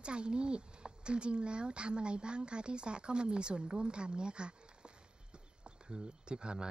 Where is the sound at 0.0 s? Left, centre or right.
Right.